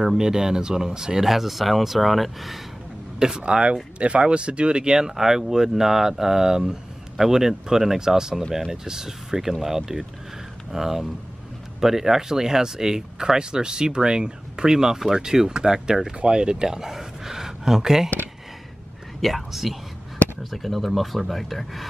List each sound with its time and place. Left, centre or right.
0.0 s speech: centre
3.2 s speech: centre
19.2 s speech: centre